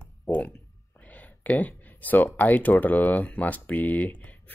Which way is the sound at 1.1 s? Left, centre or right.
Left.